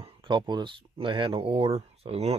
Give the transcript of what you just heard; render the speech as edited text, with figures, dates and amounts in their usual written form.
A couple that they had no order. So